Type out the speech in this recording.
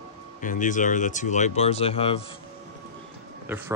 And these are the two light bars I have. They're from